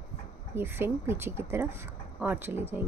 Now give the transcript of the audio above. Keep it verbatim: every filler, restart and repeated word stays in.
ये फिन पीछे की तरफ और चली जाएंगी।